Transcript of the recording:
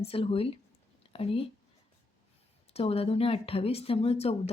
Cancel होईल आणि 14 दोन्ही 28, त्यामुळे 14.